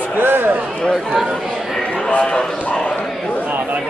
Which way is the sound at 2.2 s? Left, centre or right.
Left.